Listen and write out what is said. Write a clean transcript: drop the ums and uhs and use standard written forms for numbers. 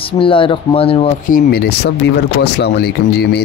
बिस्मिल्लाहिर्रहमानिर्रहीम। मेरे सब व्यूअर को अस्सलाम वालेकुम जी। उम्मीद।